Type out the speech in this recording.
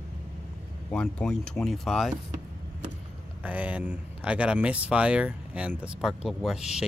1.25, and I got a misfire and the spark plug was